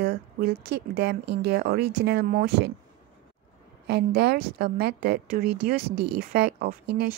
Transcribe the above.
Will keep them in their original motion. And there's a method to reduce the effect of inertia.